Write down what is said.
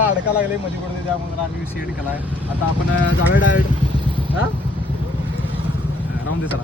अडका लागले मध्ये कुठे, त्यामुळे आम्ही सेंड केलाय. आता आपण जाऊया डायरेक्ट. हा, राहून दे चला.